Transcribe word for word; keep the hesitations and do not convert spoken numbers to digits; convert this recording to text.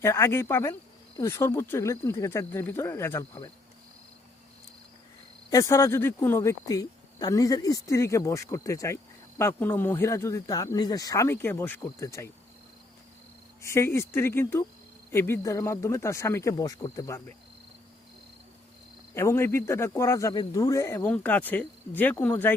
এর আগেই পাবেন, কিন্তু সর্বোচ্চ গেলে তিন থেকে চার দিনের ভিতরে রেজাল্ট পাবেন। এছাড়া যদি কোনো ব্যক্তি তার নিজের স্ত্রীকে বশ করতে চায় বা কোনো মহিলা যদি তার নিজের স্বামীকে বশ করতে চায়, সেই স্ত্রী কিন্তু এই বিদ্যার মাধ্যমে তার স্বামীকে বশ করতে পারবে। এবং এই বিদ্যাটা করা যাবে দূরে এবং কাছে যে কোনো জায়গায়।